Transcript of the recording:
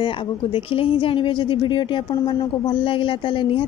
ଆଗକୁ ଦେଖିଲେ ହିଁ ଜାଣିବେ। ଯଦି ଭିଡ଼ିଓଟି ଆପଣମାନଙ୍କୁ ଭଲ ଲାଗିଲା, ତାହେଲେ ନିହାତି।